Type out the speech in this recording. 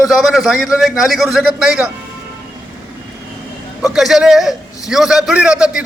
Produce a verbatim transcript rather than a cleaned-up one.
साहेबांना सांगितलं तर एक नाली करू शकत नाही का? मग कशाले सीओ साहेब थोडी राहतात तिथं.